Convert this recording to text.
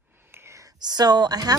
So I have